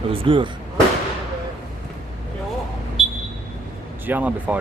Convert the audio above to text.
Özgür. Cihan abi faul.